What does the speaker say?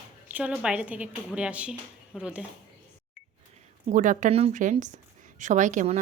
চলো বাইরে থেকে একটু ঘুরে আসি রোদে। Good afternoon friends, সবাই কেমন?